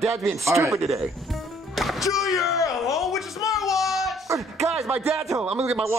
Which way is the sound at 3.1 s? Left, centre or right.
Left.